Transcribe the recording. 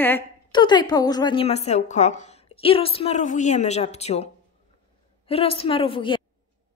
Tutaj połóż ładnie masełko i rozsmarowujemy, żabciu. Rozsmarowujemy.